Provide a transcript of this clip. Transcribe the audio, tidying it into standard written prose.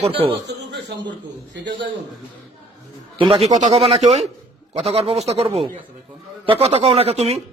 সম্পর্ক। তোমরা কি কথা কবা নাকি? ওই কথা করার ব্যবস্থা করবো তো কথা কও না তুমি।